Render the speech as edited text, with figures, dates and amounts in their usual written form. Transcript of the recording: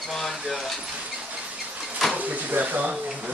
Get you back on.